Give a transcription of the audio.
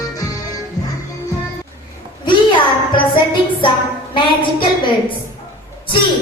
We are presenting some magical words. Chi.